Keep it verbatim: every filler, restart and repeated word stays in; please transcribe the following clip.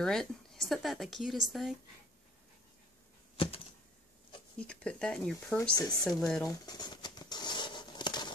Isn't that the cutest thing? You could put that in your purse, it's so little.